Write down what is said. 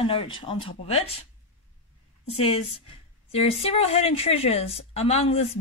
A note on top of it. It says, there are several hidden treasures among this